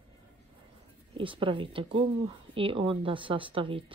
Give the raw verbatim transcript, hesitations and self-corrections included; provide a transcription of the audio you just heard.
Ispravite gumu i onda sastavite.